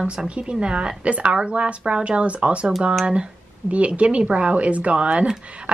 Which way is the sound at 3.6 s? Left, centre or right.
Right.